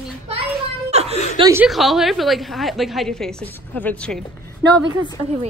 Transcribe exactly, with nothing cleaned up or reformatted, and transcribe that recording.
Bye, Lonnie. No, you should call her, but like, hide, like hide your face. Just cover the screen. No, because, okay, wait.